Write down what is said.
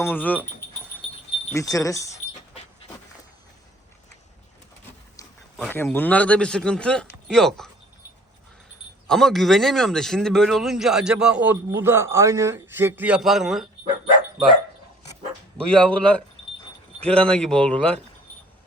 Videomuzu bitiririz. Bakayım, bunlarda bir sıkıntı yok. Ama güvenemiyorum da şimdi böyle olunca acaba bu da aynı şekli yapar mı? Bak bu yavrular pirana gibi oldular.